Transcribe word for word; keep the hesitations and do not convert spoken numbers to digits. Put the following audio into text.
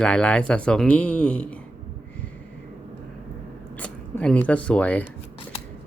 หลายลายสะสมงี้ อันนี้ก็สวย